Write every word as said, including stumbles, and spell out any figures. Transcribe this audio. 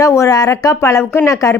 ஒரு அரை கப் அளவுக்கு நான் கருப்பு.